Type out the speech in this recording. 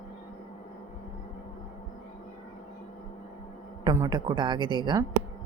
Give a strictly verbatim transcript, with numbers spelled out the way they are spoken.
Tomato ಕೂಡ ಆಗಿದೆ ಈಗ.